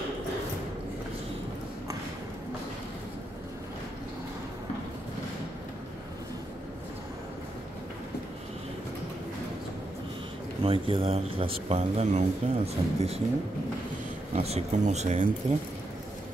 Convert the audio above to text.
No hay que dar la espalda nunca al Santísimo, así como se entra.